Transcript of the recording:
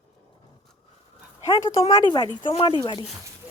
হ্যাঁ, এটা তোমারই বাড়ি, তোমারই বাড়ি।